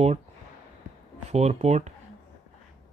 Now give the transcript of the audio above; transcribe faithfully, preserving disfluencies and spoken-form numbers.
Port, four port.